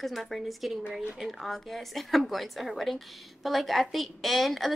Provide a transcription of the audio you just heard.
Because my friend is getting married in August and I'm going to her wedding. But like at the end of the